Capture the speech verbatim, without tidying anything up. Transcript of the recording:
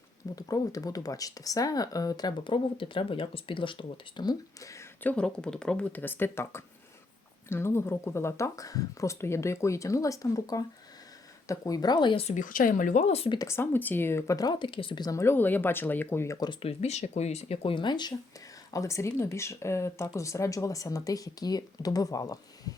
Буду пробувати, буду бачити. Все е, треба пробувати, треба якось підлаштовуватись. Тому цього року буду пробувати вести так. Минулого року вела так, просто я до якої тянулась там рука, таку і брала я собі, хоча я малювала собі так само ці квадратики, я собі замальовувала, я бачила, якою я користуюсь більше, якою, якою менше, але все рівно більш е, так зосереджувалася на тих, які добивала.